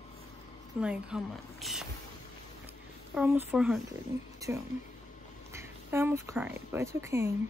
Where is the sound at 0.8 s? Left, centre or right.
Centre.